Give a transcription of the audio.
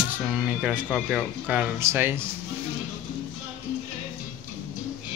Es un microscopio Carl Zeiss.